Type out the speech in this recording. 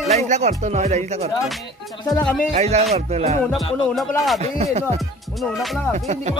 Lain sa kwarto, no? Lain sa kwarto. Isa lang kami. Ay, sa kwarto lang. Una-una pa lang kami. Una-una pa lang kami. Hindi ko.